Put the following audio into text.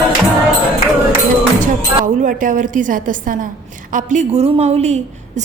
अध्यात्माच्या पाऊलवाट्यावरती जात असताना आपली गुरुमाऊली.